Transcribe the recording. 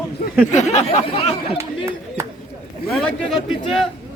മുന്നിൽ വിളക്ക് കത്തിച്ച്.